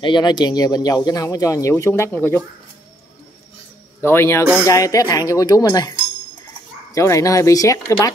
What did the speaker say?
Để cho nó truyền về bình dầu chứ nó không có cho nhiễu xuống đất nha cô chú. Rồi nhờ con trai test hàng cho cô chú mình đây. Chỗ này nó hơi bị sét cái bát.